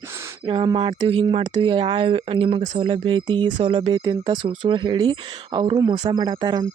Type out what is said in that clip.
ಮಾಡ್ತೀವಿ, ಹಿಂಗೆ ಮಾಡ್ತೀವಿ, ಯಾವ ನಿಮಗೆ ಸೌಲಭ್ಯ ಐತಿ, ಈ ಸೌಲಭ್ಯ ಐತಿ ಅಂತ ಸುಳ್ಳು ಸುಳ್ಳು ಹೇಳಿ ಅವರು ಮೋಸ ಮಾಡತ್ತಾರಂತ.